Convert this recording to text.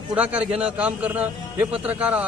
पुढाकार घेणं, काम करणं हे पत्रकार.